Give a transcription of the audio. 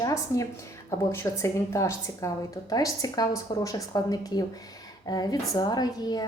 Сучасні, або якщо це вінтаж цікавий, то теж цікаво з хороших складників. Від Zara є.